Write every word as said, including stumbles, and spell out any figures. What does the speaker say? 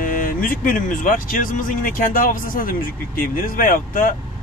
Müzik bölümümüz var. Cihazımızın yine kendi hafızasına da müzik yükleyebiliriz veyahut da